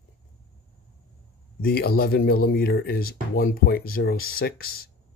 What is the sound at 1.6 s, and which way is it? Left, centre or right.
Speech, left.